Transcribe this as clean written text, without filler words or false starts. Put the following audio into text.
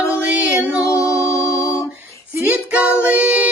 Журавлину, цвіт калини.